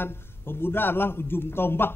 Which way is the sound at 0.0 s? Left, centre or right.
Left.